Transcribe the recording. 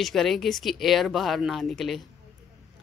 कोशिश करें कि इसकी एयर बाहर ना निकले।